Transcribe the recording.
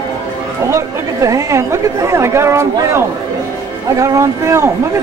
Oh, look at the hand. Look at the hand. I got her on film. I got her on film. Look at